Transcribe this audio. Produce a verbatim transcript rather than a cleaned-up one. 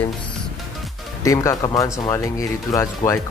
Team का कमान संभालेंगे ऋतुराज गायकवाड़।